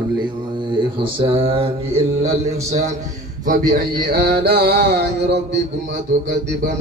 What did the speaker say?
الإحسان إلا الإحسان. فبأي آلاء ربكما تكذبان؟